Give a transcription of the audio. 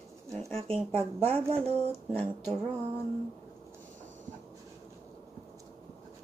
Ang aking pagbabalot ng turon.